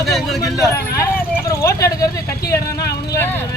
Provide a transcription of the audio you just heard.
எங்களுக்கு இல்ல. அப்புறம் ஓட்டு எடுக்கிறது கட்சிக்காரனா அவனுங்களா.